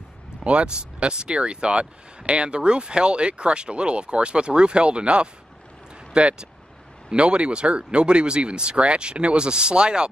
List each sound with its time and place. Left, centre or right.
0.4 s speech: right
0.7 s speech: right